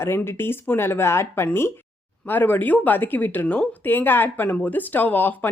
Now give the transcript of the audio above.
2 teaspoon அளவு add பண்ணி மறுபடியும் வதக்கி விட்டுறணும். தேங்காய் ஆட் பண்ணும்போது ஸ்டவ் ஆஃப்.